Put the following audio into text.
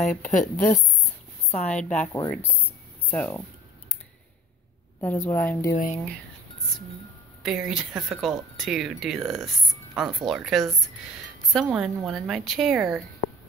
I put this side backwards, so that is what I'm doing. It's very difficult to do this on the floor because someone wanted my chair.